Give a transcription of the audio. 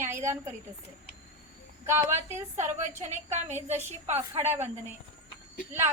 न्यायदान करीत असे. गावातील सार्वजनिक कामे जशी पाखाडा बांधणे.